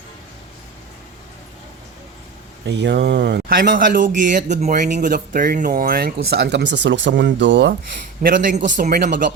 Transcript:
Ayan. Hi mga kalugit, good morning, good afternoon, kung saan ka man sa sulok sa mundo. Meron tayong customer na mag